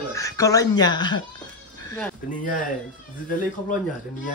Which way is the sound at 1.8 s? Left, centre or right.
Centre.